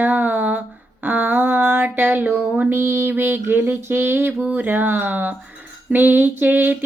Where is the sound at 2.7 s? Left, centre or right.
Right.